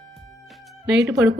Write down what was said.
Night పడుకు.